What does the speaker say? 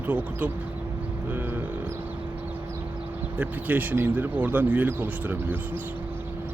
Okutup application'ı indirip oradan üyelik oluşturabiliyorsunuz.